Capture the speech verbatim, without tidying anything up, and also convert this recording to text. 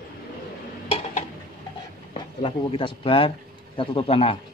Setelah pupuk kita sebar, kita tutup tanah.